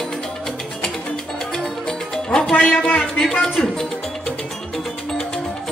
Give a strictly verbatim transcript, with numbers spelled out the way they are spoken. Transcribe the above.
Ọkọ̀ ayaba mi bá tù.